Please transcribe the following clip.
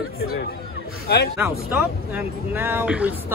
And now stop, and now we start.